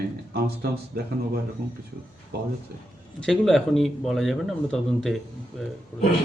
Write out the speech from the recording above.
Arms terms দেখানো বা এরকম কিছু পাওয়া যাচ্ছে? সেগুলো এখনই বলা যাবে না, আমরা তদন্তে করে।